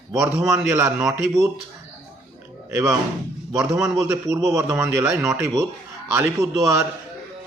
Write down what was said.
বর্ধমান জেলার 9টি বুথ এবং বর্ধমান বলতে পূর্ব বর্ধমান জেলায় 9টি বুথ, আলিপুরদুয়ার।